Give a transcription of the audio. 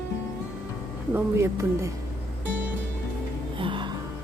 너무 예쁜데. 야.